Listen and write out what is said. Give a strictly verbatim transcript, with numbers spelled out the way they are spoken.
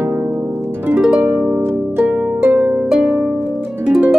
(no speech)